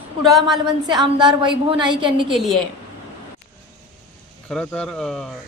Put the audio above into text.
कुडाळ मालवणचे आमदार वैभव नाईक यांनी केली आहे. खरं तर.